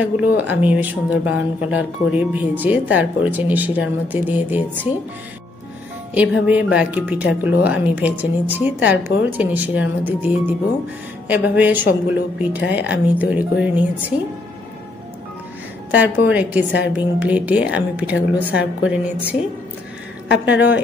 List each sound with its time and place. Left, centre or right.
0.0 s speech: centre
6.1 s a woman's voice: centre
16.3 s a woman's voice: centre
20.4 s a woman's voice: left